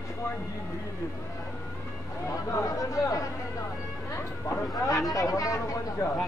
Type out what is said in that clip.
12টা 49।